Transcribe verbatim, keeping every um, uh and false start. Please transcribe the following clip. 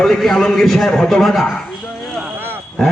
তাহলে কি আলমগীর সাহেব হতভাগা?